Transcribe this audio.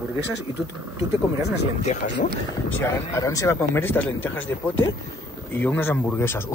Hamburguesas y tú te comerás unas lentejas, ¿no? Si Arán se va a comer estas lentejas de pote y yo unas hamburguesas.